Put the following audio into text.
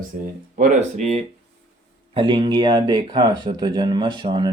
असे. परश्री अलिंगिया देखा शतजन्म श्वान.